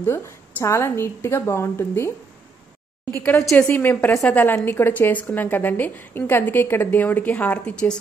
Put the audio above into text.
చాలా నీట్గా బాగుంటుంది. ఇంక ఇక్కడ వచ్చేసి మేము ప్రసాదాలు అన్నీ కూడా చేసుకున్నాం కదండి. ఇంకా అందుకే ఇక్కడ దేవుడికి హారతి.